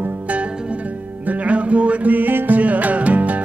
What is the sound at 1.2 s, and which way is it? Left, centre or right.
Music, right.